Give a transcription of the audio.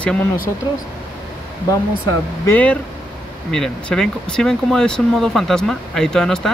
Decíamos nosotros, vamos a ver, miren, ¿sí ven cómo es un modo fantasma? Ahí todavía no está.